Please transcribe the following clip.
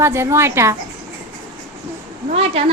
বাজে 9টা, 9টা না।